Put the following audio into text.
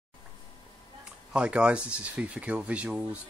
Hi guys, this is FIFA Kill Visuals.